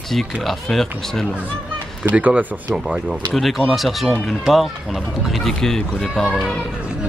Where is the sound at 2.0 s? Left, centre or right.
Right.